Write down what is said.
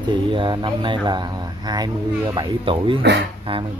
Chị năm nay là 27 tuổi ha, 27.